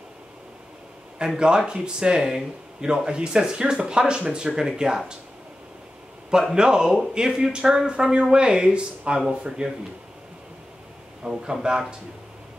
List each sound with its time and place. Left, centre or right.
1.1 s speech: centre
6.5 s speech: centre
11.2 s speech: right